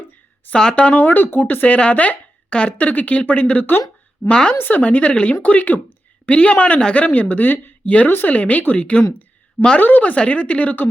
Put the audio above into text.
சாத்தானோடு கூட்டு சேராத கர்த்தருக்கு கீழ்ப்படிந்திருக்கும் மாம்ச மனிதர்களையும் குறிக்கும். பிரியமான நகரம் என்பது எருசலேமை குறிக்கும். மறுரூப சரீரத்தில் இருக்கும்.